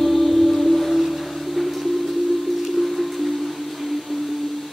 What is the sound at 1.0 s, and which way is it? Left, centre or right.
Music, centre.